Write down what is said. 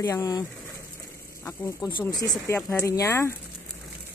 Yang aku konsumsi setiap harinya.